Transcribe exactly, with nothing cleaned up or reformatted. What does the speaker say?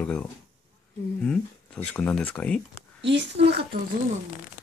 けど。うん。ん、サトシ君何ですかい？イーストなかったらどうなるの？